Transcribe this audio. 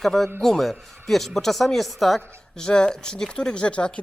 Kawałek gumy. Wiesz, bo czasami jest tak, że przy niektórych rzeczach, kiedy